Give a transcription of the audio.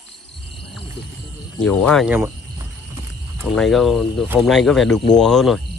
Nhiều quá anh em ạ. Hôm nay có vẻ được mùa hơn rồi.